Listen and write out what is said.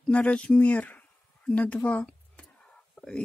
На размер на 2.